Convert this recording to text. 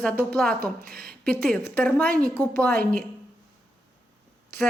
За доплату піти в термальні купальні. Це